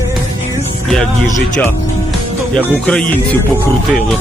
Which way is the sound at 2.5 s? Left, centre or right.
Centre.